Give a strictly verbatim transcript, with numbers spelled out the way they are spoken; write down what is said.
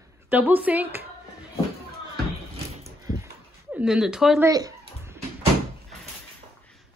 Double sink. And then the toilet.